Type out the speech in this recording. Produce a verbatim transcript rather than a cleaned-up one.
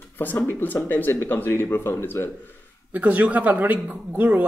For some people, sometimes it becomes really profound as well. Because you have already guru.